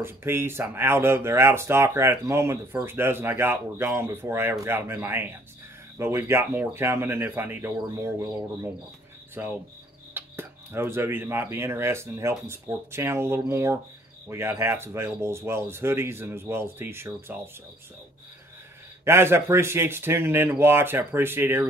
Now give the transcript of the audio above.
a piece. They're out of stock right at the moment. The first dozen I got were gone before I ever got them in my hands. But we've got more coming, and if I need to order more, we'll order more. So those of you that might be interested in helping support the channel a little more, we got hats available as well as hoodies and as well as t-shirts also. So guys, I appreciate you tuning in to watch. I appreciate every